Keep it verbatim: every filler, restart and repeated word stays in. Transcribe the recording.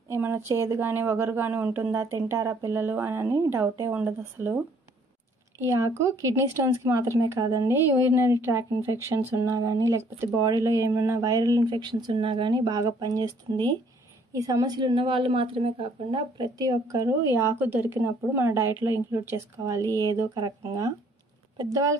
ఏమైనా చేదు కానీ ఒగరు కానీ ఉంటుందా, తింటారా పిల్లలు అని డౌటే ఉండదు అసలు. ఈ ఆకు కిడ్నీ స్టోన్స్కి మాత్రమే కాదండి, urinary tract infections ఉన్నా కానీ లేకపోతే బాడీలో ఏమైనా వైరల్ ఇన్ఫెక్షన్స్ ఉన్నా కానీ బాగా పనిచేస్తుంది. ఈ సమస్యలు ఉన్న వాళ్ళు మాత్రమే కాకుండా ప్రతి ఒక్కరూ ఈ ఆకు దొరికినప్పుడు మన డైట్లో ఇంక్లూడ్ చేసుకోవాలి ఏదో ఒక రకంగా. పెద్దవాళ్ళ.